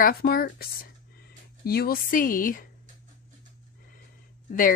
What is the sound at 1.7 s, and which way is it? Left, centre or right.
Speech, left.